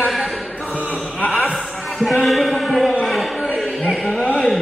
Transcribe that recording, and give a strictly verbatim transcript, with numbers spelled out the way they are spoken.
Simon membuat. Ay.